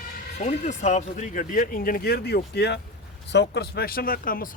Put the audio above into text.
سوہنی تے صاف ستھری گڈی آ، انجن گیئر دی اوکے آ، شاکر سسپینشن دا کم۔